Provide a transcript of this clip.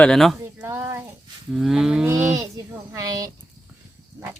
อยแล้วเนาะ เรียบร้อย อื แต่มื้อนี้สิผูกให้บัด